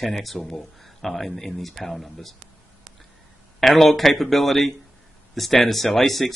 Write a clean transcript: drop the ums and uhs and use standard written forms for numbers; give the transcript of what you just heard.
10x or more in these power numbers. Analog capability, the standard cell ASICs.